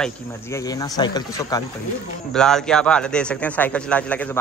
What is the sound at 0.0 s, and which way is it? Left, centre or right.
Speech, centre.